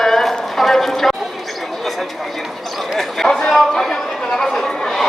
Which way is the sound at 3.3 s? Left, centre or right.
Centre.